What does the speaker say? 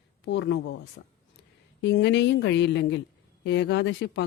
പൂർണ്ണ ഉപവാസം. ഇങ്ങനെയും കഴിയില്ലെങ്കിൽ ഏകാദശി.